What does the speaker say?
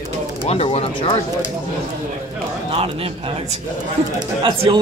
Wonder what I'm charging. Not an impact. That's the only.